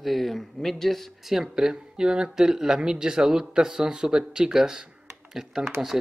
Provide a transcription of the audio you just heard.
De midges siempre, y obviamente las midges adultas son súper chicas, están consideradas.